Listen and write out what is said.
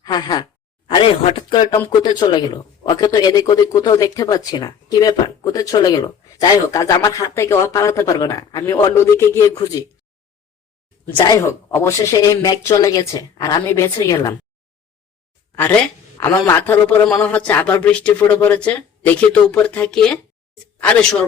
হ্যাঁ হ্যাঁ। আরে হঠাৎ করে টম কোথায় চলে গেল? ওকে তো এদিক ওদিক কোথাও দেখতে পাচ্ছি না। কি ব্যাপার, কোথায় চলে গেল? যাই হোক, আজ আমার হাত থেকে ও পালাতে পারবে না, আমি অন্যদিকে গিয়ে খুঁজি। যাই হোক, অবশেষে এই মেঘ চলে গেছে আর আমি বেঁচে গেলাম। আরে আমার মাথার উপরে মনে হচ্ছে আবার বৃষ্টি পড়ে পড়েছে, দেখি তো উপর থাকিয়ে। আরে।